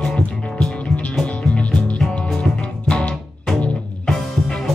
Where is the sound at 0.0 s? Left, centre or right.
Centre.